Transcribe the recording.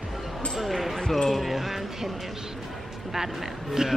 So around 10-ish. Bad math. Yeah.